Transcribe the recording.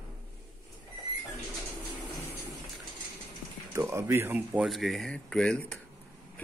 तो अभी हम पहुंच गए हैं 12th।